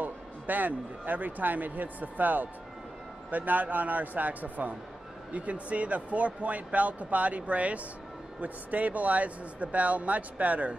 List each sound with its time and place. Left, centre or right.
0.0 s a man's voice: right